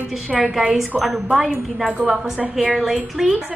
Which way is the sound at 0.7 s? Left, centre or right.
Centre.